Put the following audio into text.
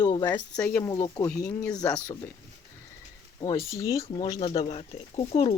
Овес — це є молокогінні засоби. Ось їх можна давати. Кукурудзу.